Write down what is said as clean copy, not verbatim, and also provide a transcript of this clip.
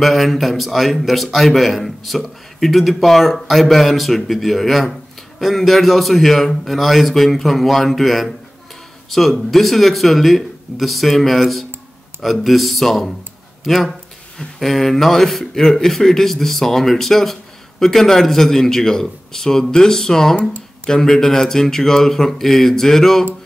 By n times I, that's I by n. So e to the power I by n should be there, yeah. And that's also here, and I is going from 1 to n. So this is actually the same as this sum, yeah. And now if it is the sum itself, we can write this as integral. So this sum can be written as integral from a 0.